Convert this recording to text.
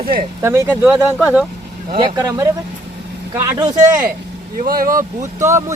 તમે એક જોવા જવાનું કહો છો, ચેક કરો, બરાબર કાઢો છે. એવા એવા ભૂત તો હું.